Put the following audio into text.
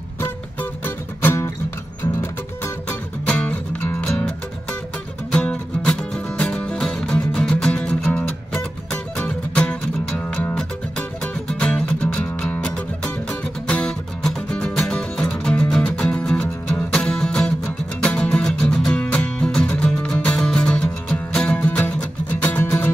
(no speech)